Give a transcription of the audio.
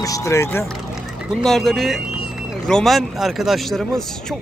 Liraydı. Bunlar da bir Roman arkadaşlarımız çok.